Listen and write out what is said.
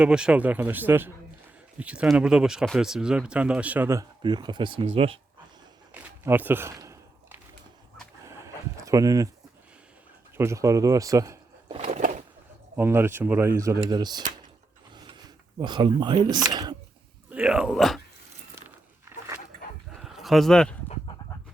Boşaldı arkadaşlar. İki tane burada boş kafesimiz var. Bir tane de aşağıda büyük kafesimiz var. Artık Tony'nin çocukları doğarsa onlar için burayı izole ederiz. Bakalım hayırlısı. Ya Allah. Kazlar.